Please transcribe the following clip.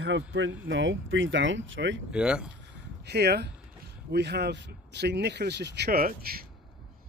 Have Brent Knoll, Brean Down, sorry. Yeah. Here we have St. Nicholas's Church.